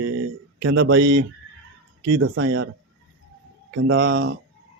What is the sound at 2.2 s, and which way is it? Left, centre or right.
Speech, right.